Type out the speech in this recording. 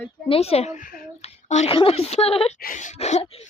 Neyse. Arkadaşlar.